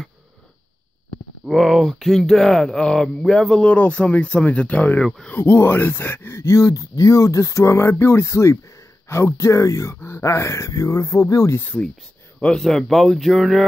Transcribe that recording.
Well, King Dad, we have a little something something to tell you. What is it? You destroy my beauty sleep. How dare you? I had a beautiful beauty sleeps. Listen, Bowser Jr.